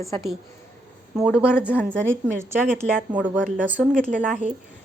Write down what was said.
साठी मूठभर झणझणीत मिरच्या घेतल्यात, मूठभर लसूण घेतलेला आहे.